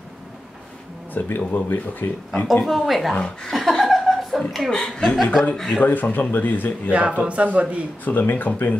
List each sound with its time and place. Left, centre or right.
1.1 s speech: left
2.6 s speech: centre
3.2 s speech: centre
3.5 s chuckle: centre
4.6 s speech: centre
5.0 s speech: centre
5.8 s speech: left
6.9 s speech: right
8.0 s speech: left